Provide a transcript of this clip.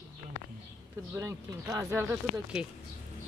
Tudo branquinho. Tudo branquinho. Então as velas tá tudo aqui.